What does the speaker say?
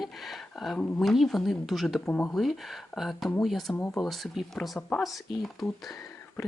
Мені вони дуже допомогли, тому я замовила собі про запас, і тут, в